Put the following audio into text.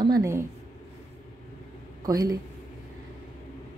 ମାନେ କହିଲେ।